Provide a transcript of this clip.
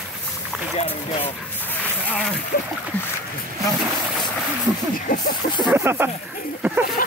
We gotta go.